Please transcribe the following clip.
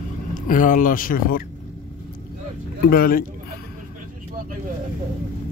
يلا شيفور بالي.